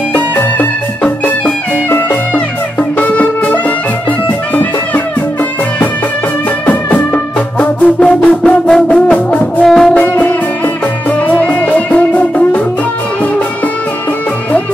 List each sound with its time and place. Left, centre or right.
0.1 s music: left
3.0 s music: left
6.6 s music: left
8.5 s music: centre
8.8 s music: left
9.7 s brass instrument: centre
9.9 s music: left
11.4 s music: left